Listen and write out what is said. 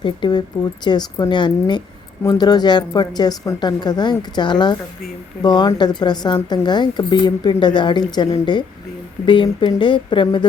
పెట్టి పూజ చేసుకొని అన్నీ ముందు రోజు ఏర్పాటు చేసుకుంటాను కదా, ఇంక చాలా బాగుంటుంది ప్రశాంతంగా. ఇంకా బియ్యం పిండి అది ఆడించానండి. బియ్యం పిండి ప్రమిద.